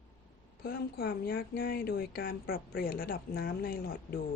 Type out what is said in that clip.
เพิ่มความยากง่ายโดยการปรับเปลี่ยนระดับน้ำในหลอดดูด